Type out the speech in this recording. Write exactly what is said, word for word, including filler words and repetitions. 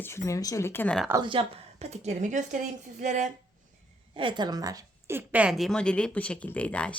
Filmimi şöyle kenara alacağım. Patiklerimi göstereyim sizlere. Evet hanımlar. İlk beğendiğim modeli bu şekildeydi Ayşe.